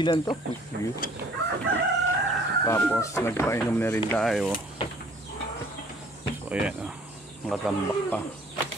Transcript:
Ilan to? Quick view. Tapos nagpainom na rin tayo. So ayan, oh, nakatambak pa.